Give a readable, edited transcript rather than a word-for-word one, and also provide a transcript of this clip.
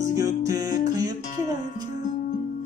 Gökte kayıp giderken.